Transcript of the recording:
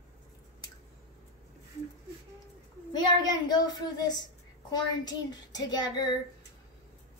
We are going to go through this quarantine together.